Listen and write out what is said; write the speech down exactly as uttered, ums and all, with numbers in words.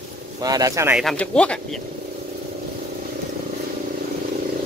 Mà đợt sau này thăm chất quốc à.